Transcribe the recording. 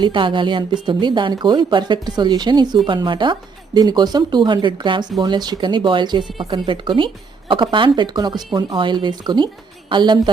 తాగాలి అనిపిస్తుంది. దానికి పర్ఫెక్ట్ సొల్యూషన్ ఈ సూప్ అనమాట. దీనికోసం 200 గ్రామ్స్ బోన్లెస్ చికెన్ని బాయిల్ చేసి పక్కన పెట్టుకొని, ఒక పాన్ పెట్టుకొని ఒక స్పూన్ ఆయిల్ వేసుకొని అల్లం.